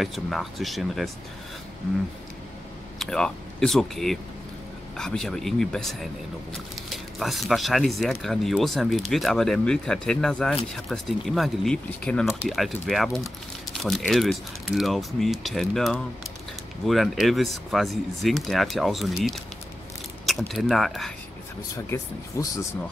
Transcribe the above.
Zum Nachtisch den Rest. Ja, ist okay. Habe ich aber irgendwie besser in Erinnerung. Was wahrscheinlich sehr grandios sein wird, wird aber der Milka Tender sein. Ich habe das Ding immer geliebt. Ich kenne da noch die alte Werbung von Elvis. Love Me Tender. Wo dann Elvis quasi singt. Der hat ja auch so ein Lied. Und Tender, ach, jetzt habe ich es vergessen. Ich wusste es noch.